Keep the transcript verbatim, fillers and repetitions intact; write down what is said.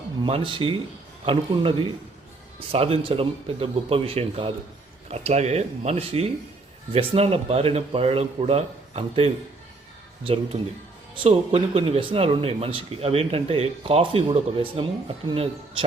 మనిషి అనుకున్నది సాధించడం పెద్ద గొప్ప విషయం కాదు. అట్లాగే మనిషి వ్యసనాల బారిన పడడం కూడా అంతే జరుగుతుంది. సో కొన్ని కొన్ని వ్యసనాలు ఉన్నాయి మనిషికి. అవి ఏంటంటే కాఫీ కూడా ఒక వ్యసనము, అట్లనే.